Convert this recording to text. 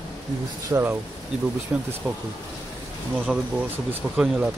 I wystrzelał. I byłby święty spokój. Można by było sobie spokojnie latać.